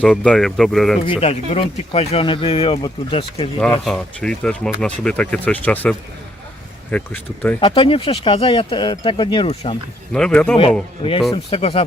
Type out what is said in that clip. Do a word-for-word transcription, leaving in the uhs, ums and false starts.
To oddaję w dobre ręce. Tu widać grunty kładzione były, o, bo tu deskę widać. Aha, czyli też można sobie takie coś czasem jakoś tutaj. A to nie przeszkadza, ja te, tego nie ruszam. No wiadomo. Bo ja, bo ja to jestem z tego zawodu.